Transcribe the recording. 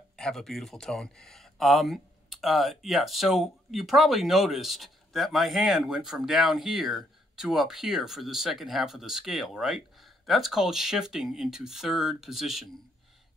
Have a beautiful tone. Yeah, so you probably noticed that my hand went from down here to up here for the second half of the scale, right? That's called shifting into third position.